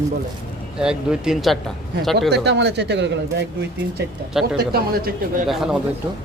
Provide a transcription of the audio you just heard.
বলে। 1 2 3 4টা। চারটে হ্যাঁ, প্রত্যেকটা মালে চারটা করে কালার, 1 2 3 4টা, প্রত্যেকটা মালে চারটা করে। দেখান আমাদের একটু।